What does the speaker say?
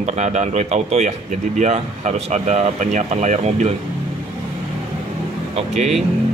Pernah ada Android Auto ya, jadi dia harus ada penyiapan layar mobil. Oke.